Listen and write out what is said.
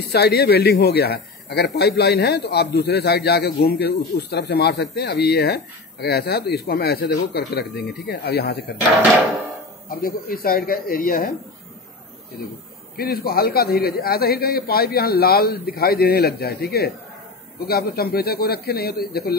इस साइड ये वेल्डिंग हो गया है। अगर पाइपलाइन है तो आप दूसरे साइड जाके घूम के उस तरफ से मार सकते हैं। अभी ये है, अगर ऐसा है तो इसको हम ऐसे देखो करके रख देंगे, ठीक है। अब यहाँ से कर देंगे। अब देखो इस साइड का एरिया है, ये देखो। फिर इसको हल्का धीरे ऐसा ही करेंगे पाइप यहाँ लाल दिखाई देने लग जाए, ठीक है, क्योंकि आप तो टेम्परेचर को रखे नहीं हो तो देखो।